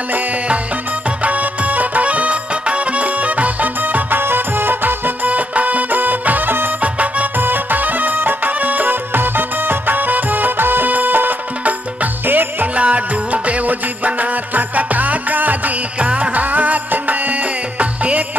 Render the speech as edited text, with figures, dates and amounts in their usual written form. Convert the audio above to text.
ले। एक लाडू देवो जी बना था काका जी का हाथ में, एक।